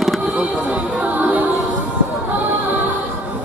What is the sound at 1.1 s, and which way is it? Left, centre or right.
Music, right.